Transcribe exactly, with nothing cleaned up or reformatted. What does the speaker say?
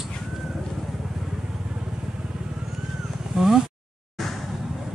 Huh?